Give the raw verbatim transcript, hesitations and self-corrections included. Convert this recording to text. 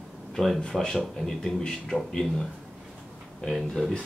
Try and flush out anything which drop in. Uh. And uh, this.